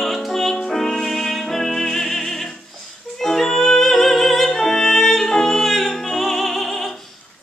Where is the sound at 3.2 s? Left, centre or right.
Centre.